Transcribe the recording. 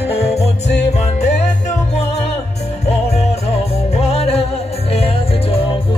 Mu mutima nenumwa ono n'omuwala eyanzita.